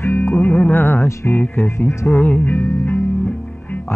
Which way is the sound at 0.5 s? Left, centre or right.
Left.